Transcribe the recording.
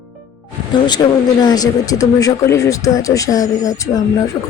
নমস্কার বন্ধুরা, আশা করছি তোমরা সকলেই সুস্থ আছো, স্বাভাবিক আছো। আমরাও সকলে।